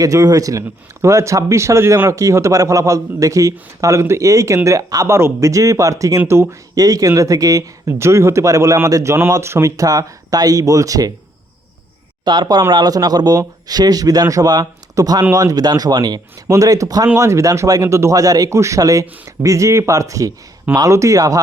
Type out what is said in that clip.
জয়ী হয়েছিলেন। 2026 সালে যদি আমরা কী হতে পারে ফলাফল দেখি, তাহলে কিন্তু এই কেন্দ্রে আবারও বিজেপি প্রার্থী কিন্তু এই কেন্দ্র থেকে জয়ী হতে পারে বলে আমাদের জনমত সমীক্ষা তাই বলছে। তারপর আমরা আলোচনা করব শেষ বিধানসভা তুফানগঞ্জ বিধানসভা নিয়ে। বন্ধুরা, এই তুফানগঞ্জ বিধানসভায় কিন্তু 2021 সালে বিজেপি প্রার্থী মালতী রাভা।